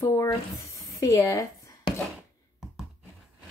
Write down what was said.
Fourth, fifth.